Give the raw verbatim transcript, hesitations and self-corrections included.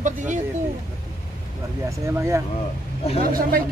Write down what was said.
Seperti itu. Luar biasa emang ya. Oh. Harus sampai.